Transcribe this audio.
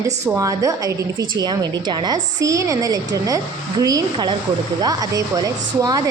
സ്വാദ് ഐഡൻറ്റിഫൈ ചെയ്യാൻ വേണ്ടിയിട്ടാണ്. സീൻ എന്ന ലെറ്ററിന് ഗ്രീൻ കളർ കൊടുക്കുക. അതേപോലെ സ്വാദ്.